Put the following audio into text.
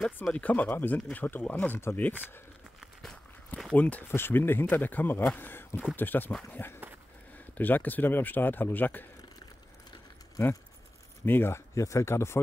Letztes Mal die Kamera. Wir sind nämlich heute woanders unterwegs und verschwinde hinter der Kamera und guckt euch das mal an hier. Der Jacques ist wieder mit am Start. Hallo Jacques. Ne? Mega. Hier fällt gerade voll.